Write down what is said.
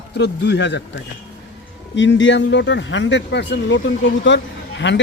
মাত্র 2000 টাকা। Indian lotion, 100% lotion কবুতর, 100।